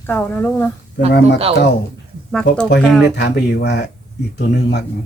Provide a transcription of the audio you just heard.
เก่านะลุงเนาะ เพิ่นว่ามักเก้า มักโต พอเฮงได้ถามไปอีกว่าอีกตัวหนึงมักหยัง